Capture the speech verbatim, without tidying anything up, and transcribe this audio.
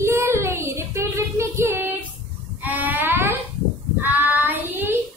Lily. Repeat with me, kids. L I.